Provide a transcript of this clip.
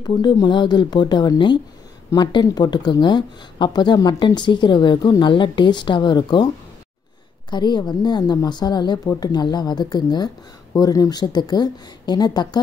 பூண்டு மிளகாத்தூள் போட்ட உடனே மட்டன் போட்டுக்கோங்க. அப்போ தான் மட்டன் சீக்கிரம் வேகும், நல்லா டேஸ்ட்டாகவும் இருக்கும். கறியை வந்து அந்த மசாலாலே போட்டு நல்லா வதக்குங்க ஒரு நிமிஷத்துக்கு. ஏன்னா தக்காளி.